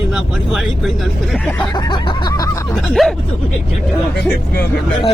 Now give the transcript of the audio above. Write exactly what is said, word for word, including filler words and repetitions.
నా పని అయిపోయింది అనుకునే.